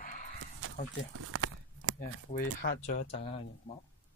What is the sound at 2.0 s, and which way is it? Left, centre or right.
Speech, left.